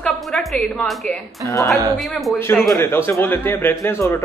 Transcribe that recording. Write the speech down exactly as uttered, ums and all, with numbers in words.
उसका पूरा ट्रेडमार्क है, वो हर मूवी में बोलता शुरू कर देता है, उसे बोल देते हैं ब्रेथलेस और।